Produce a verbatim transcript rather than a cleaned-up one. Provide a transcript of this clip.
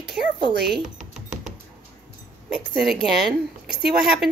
Carefully mix it again. See what happens?